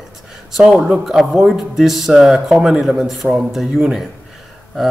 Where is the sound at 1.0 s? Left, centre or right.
Centre.